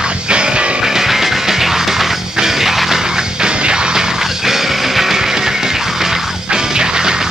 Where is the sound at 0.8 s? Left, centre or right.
Centre.